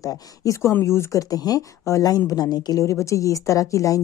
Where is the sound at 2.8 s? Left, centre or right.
Left.